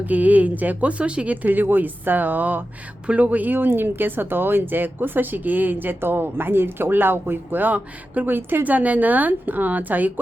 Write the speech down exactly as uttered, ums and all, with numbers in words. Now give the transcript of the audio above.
여기 이제 꽃 소식이 들리고 있어요. 블로그 이웃님께서도 이제 꽃 소식이 이제 또 많이 이렇게 올라오고 있고요. 그리고 이틀 전에는 어 저희 꽃